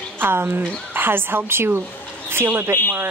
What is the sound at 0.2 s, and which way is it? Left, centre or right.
Speech, right.